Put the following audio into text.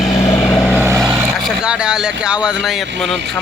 अशा गाड्या आल्या की आवाज नाही येत म्हणून.